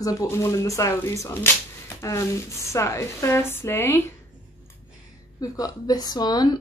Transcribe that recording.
Because I bought them all in the sale, these ones. So firstly, we've got this one.